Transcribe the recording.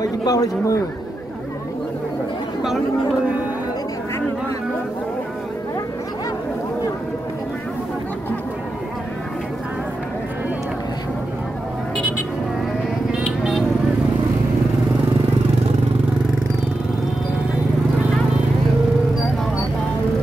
Kin pau đi, chị mơ. Kin pau đi, chị mơ.